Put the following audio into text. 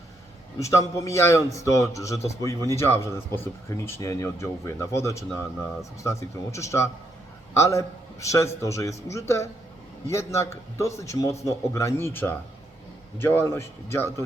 Już tam pomijając to, że to spoiwo nie działa w żaden sposób chemicznie, nie oddziałuje na wodę czy na substancję, którą oczyszcza, ale przez to, że jest użyte, jednak dosyć mocno ogranicza działalność, to.